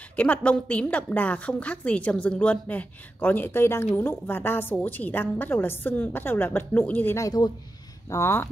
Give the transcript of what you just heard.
Cái mặt bông tím đậm đà không khác gì trầm rừng luôn. Này, có những cây đang nhú nụ và đa số chỉ đang bắt đầu là sưng, bắt đầu là bật nụ như thế này thôi. Đó.